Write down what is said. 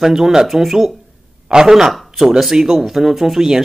分钟的中枢，而后呢走的是一个5分钟中枢延。